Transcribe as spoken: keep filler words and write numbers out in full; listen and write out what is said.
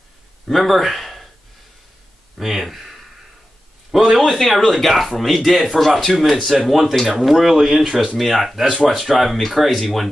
Remember? Man. Well, the only thing I really got from him, he did for about two minutes said one thing that really interested me. I, that's what's driving me crazy when.